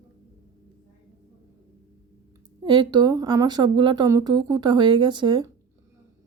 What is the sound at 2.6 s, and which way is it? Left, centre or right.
Speech, centre.